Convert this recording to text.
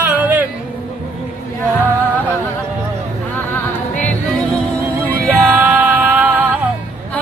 Aleluia. Aleluia.